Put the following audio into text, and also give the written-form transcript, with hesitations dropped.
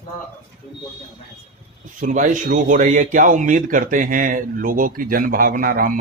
Supreme court में आना है सर। सुनवाई शुरू हो रही है, क्या उम्मीद करते हैं लोगों की जनभावना राम?